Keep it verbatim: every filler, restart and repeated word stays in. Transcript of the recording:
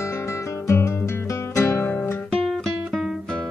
(no speech)